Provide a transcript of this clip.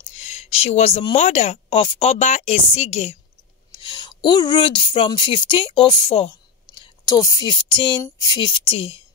She was the mother of Oba Esigie, who ruled from 1504 to 1550.